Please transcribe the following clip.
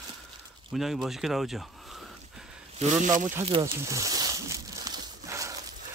문양이 멋있게 나오죠. 요런 나무 찾아왔습니다.